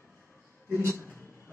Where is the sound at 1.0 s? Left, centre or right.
Left.